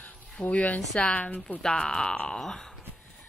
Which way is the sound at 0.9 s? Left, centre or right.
Left.